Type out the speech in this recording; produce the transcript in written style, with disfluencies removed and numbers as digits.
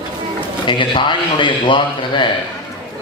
எங்க தாயினுடைய துவாங்கிறத.